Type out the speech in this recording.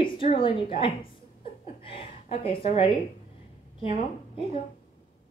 He's drooling, you guys. Okay, so ready? Camo, here you go.